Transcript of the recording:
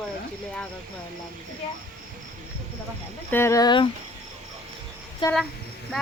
लय आगात व्हायला लागली. तर चला.